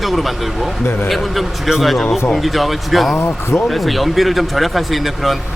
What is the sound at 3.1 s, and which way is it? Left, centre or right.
Speech, left.